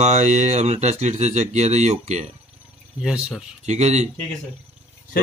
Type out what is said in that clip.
ये हमने test lead से चेक किया था, ये ओके है। Yes sir. ठीक है जी। ठीक है सर।